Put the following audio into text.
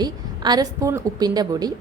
അര സ്പൂൺ ഉപ്പിന്റെ പൊടി.